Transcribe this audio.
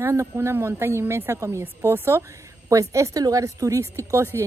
Con una montaña inmensa con mi esposo. Pues este lugar es turístico. Si